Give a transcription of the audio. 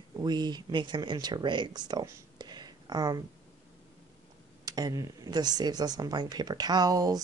We make them into rags though. And this saves us on buying paper towels.